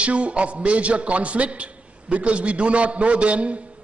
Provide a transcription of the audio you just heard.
Issue of major conflict, because we do not know then